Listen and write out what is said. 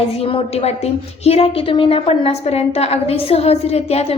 ही मोठी वाटते. ही राखी तुम्ही ना 50पर्यंत अगदी सहजरित्या.